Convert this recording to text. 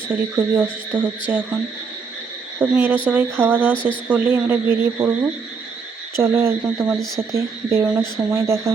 শরীর খুবই অসুস্থ হচ্ছে এখন। তো মেয়েরা সবাই খাওয়া দাওয়া শেষ করলেই আমরা বেরিয়ে পড়ব। চলো একদম তোমাদের সাথে বেরোনোর সময় দেখা।